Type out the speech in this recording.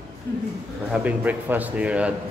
We're having breakfast here at